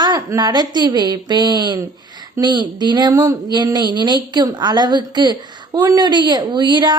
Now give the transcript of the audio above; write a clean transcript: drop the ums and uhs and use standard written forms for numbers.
நடத்தி வைப்பேன். நீ தினமும் என்னை நினைக்கும் அளவுக்கு உன்னுடைய உயிரான.